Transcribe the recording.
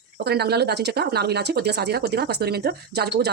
ఒక 2 అంగుళాలు దాచిన చెక్క, ఒక 4 ఇలాచి, కొద్దిగా సాజీరా, కొద్దిగా కస్తూరి మెంతు, జాజి పువ్వు.